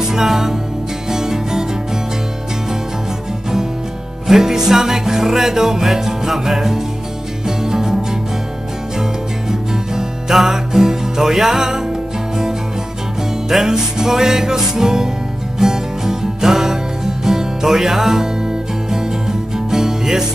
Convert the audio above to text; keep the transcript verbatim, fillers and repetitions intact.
Sna, wypisane kredą metr na metr. Tak, to ja, ten z twojego snu. Tak, to ja. Jest.